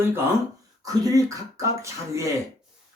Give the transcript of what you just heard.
그러니까 그들이 각각 자루에.